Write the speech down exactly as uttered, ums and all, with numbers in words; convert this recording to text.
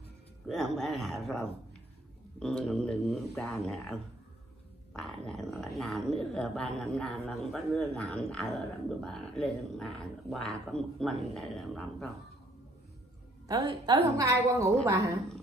Cứ không phải là rồi đừng đừng cha mẹ bà lại mà bà làm nước rồi ba năm nay mà không có đứa nào nợ lắm, bà lên mà bà có một mình lại là làm thôi. Tới tới không có ai qua ngủ bà hả?